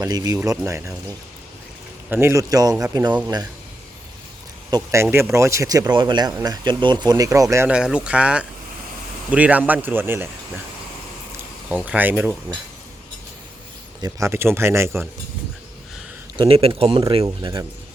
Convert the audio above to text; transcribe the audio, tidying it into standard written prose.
มารีวิวรถหน่อยนะวันนี้ ตอนนี้หลุดจองครับพี่น้องนะ ตกแต่งเรียบร้อยเช็ดเรียบร้อยมาแล้วนะจนโดนฝนอีกรอบแล้วนะลูกค้า บุรีรัมย์บ้านกรวดนี่แหละนะ ของใครไม่รู้นะ เดี๋ยวพาไปชมภายในก่อน ตัวนี้เป็น common rail นะครับ